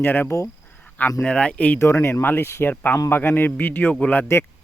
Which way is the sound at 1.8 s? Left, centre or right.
Left.